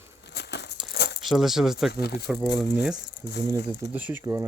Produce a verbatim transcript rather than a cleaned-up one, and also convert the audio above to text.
Ще лишилось так, ми підфарбували вниз, замінити ту дощечку, вона.